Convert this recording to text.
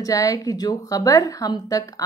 जाए कि जो खबर हम तक।